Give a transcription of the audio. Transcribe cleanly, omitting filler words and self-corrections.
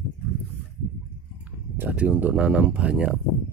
Jadi untuk nanam banyak.